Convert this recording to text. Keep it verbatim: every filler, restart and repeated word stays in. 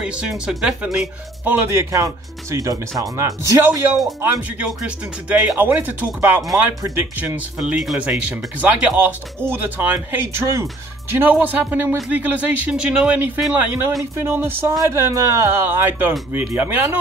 Pretty soon, so definitely follow the account so you don't miss out on that. Yo, yo, I'm Drew Gilchrist, and today I wanted to talk about my predictions for legalization because I get asked all the time, hey Drew, do you know what's happening with legalization? Do you know anything? Like, you know anything on the side? And uh, I don't really. I mean, I know